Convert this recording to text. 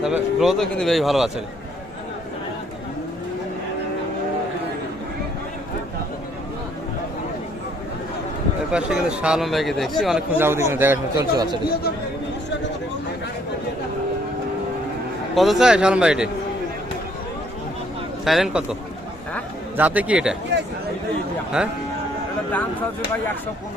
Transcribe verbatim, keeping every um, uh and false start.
তবে গ্রোথও কিন্তু বেশ ভালো আছে। এর পাশে কিন্তু শাহ আলম ভাইকে দেখছি, অনেকক্ষণ যাবত এখানে দেখাশোনা চলছে বাচ্চাটি। কত চাই শাহ আলম ভাই এটি? চাইলেন কত? যাতে কি এটা? হ্যাঁ, দাম চাচ্ছে ভাই একশো।